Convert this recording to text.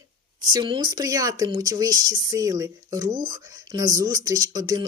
Цьому сприятимуть вищі сили, рух назустріч один.